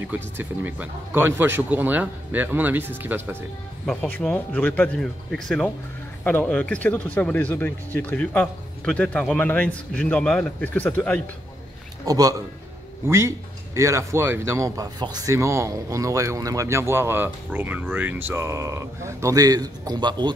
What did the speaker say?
Du côté de Stephanie McMahon. Encore une fois, je suis au courant de rien, mais à mon avis, c'est ce qui va se passer. Bah franchement, j'aurais pas dit mieux. Excellent. Alors, qu'est-ce qu'il y a d'autre aussi à Money in the Bank qui est prévu? Ah, peut-être un Roman Reigns, Jinder Mahal. Est-ce que ça te hype? Oh bah, oui, et à la fois, évidemment, pas forcément. On aimerait bien voir Roman Reigns dans des combats autres.